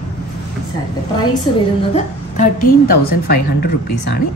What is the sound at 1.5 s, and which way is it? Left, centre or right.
A woman's voice, centre.